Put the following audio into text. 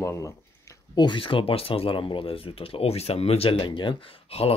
Ofis qilib ochsangizlar ham bo'ladi, aziz yurtdoshlar. Ofis ham mo'ljallangan.